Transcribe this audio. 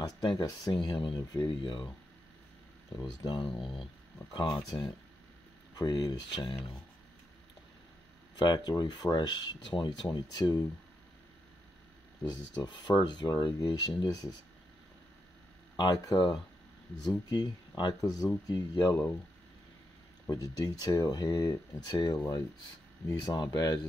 I think I seen him in a video that was done on a content creators channel. Factory Fresh 2022. This is the first variation. This is Ikazuki yellow with the detailed head and tail lights. Nissan badges.